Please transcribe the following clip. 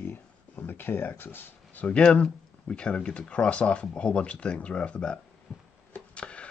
On the k-axis. So again, we kind of get to cross off a whole bunch of things right off the bat.